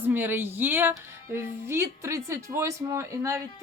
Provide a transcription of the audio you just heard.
Розміри є від 38 і навіть.